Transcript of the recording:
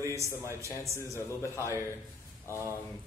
Least that my chances are a little bit higher.